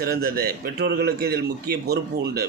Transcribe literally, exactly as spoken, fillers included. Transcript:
சிறந்தது. பெற்றோர்களுக்கு இதில் முக்கிய பொறுப்பு உண்டு.